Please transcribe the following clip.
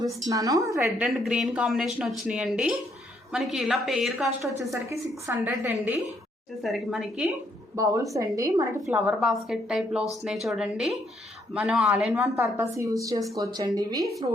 చూపిస్తున్నాను. Red and green combination వచ్చినాయండి. మనకి ఇలా పెయిర్ కాస్ట్ వచ్చేసరికి 600 అండి. వచ్చేసరికి మనకి బౌల్స్ అండి. మనకి ఫ్లవర్ బాస్కెట్ టైప్లో వస్తున్నాయి చూడండి. మనం all in one purpose use చేసుకోవచ్చండి ఇవి.